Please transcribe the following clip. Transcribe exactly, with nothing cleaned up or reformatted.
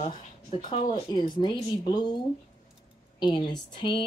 The color is navy blue and it's tan.